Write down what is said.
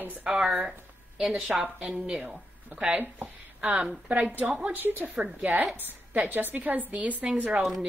Are in the shop and new, okay? But I don't want you to forget that just because these things are all new.